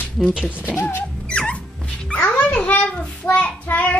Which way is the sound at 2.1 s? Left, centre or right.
Left.